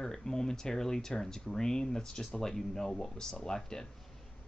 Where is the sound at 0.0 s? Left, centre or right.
Centre.